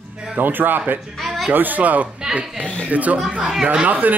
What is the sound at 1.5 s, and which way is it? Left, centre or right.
Speech, right.